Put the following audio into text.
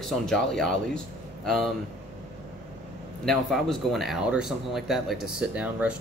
On Jolly Ollie's. Now, if I was going out or something like that, like to sit down restaurant,